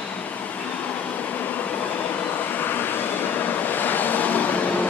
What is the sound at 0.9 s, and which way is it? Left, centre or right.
Vehicle, left.